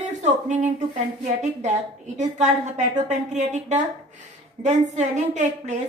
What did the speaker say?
Its opening into pancreatic duct, it is called hepatopancreatic duct. Then swelling take place.